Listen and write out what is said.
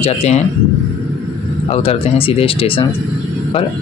जाते हैं और उतरते हैं सीधे स्टेशन पर।